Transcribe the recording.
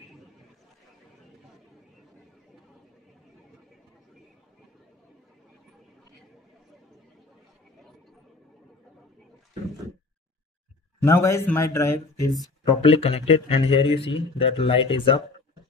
Now guys, my drive is properly connected, and here you see that light is up.